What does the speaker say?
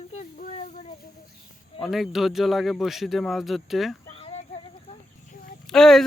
অনেক ধৈর্য লাগে বড়শিতে মাছ ধরতে। এই।